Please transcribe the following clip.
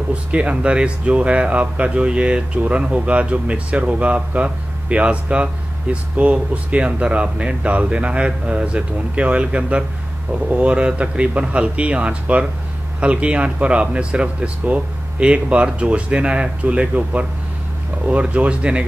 उसके अंदर इस जो है आपका जो ये चूरन होगा, जो मिक्सचर होगा आपका प्याज का, इसको उसके अंदर आपने डाल देना है ज़ैतून के ऑयल के अंदर। और तकरीबन हल्की आंच पर आपने सिर्फ इसको एक बार जोश देना है चूल्हे के ऊपर। और जोश देने के